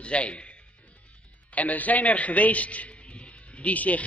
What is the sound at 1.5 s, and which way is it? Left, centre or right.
A man's voice, left.